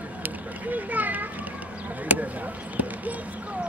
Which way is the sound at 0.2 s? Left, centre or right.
Right.